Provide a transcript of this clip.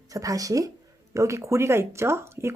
자, 다시 여기 고리가 있죠? 이